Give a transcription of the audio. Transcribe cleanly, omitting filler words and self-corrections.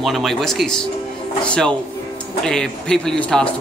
One of my whiskies. So people used to ask.